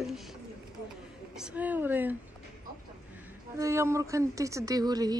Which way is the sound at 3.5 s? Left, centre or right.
Centre.